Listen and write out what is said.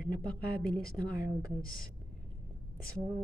Napakabilis ng araw, guys. So,